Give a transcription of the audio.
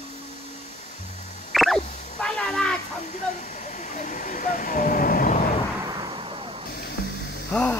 빨라라 잠기라고. 아.